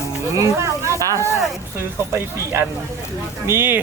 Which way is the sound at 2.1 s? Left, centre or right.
Right.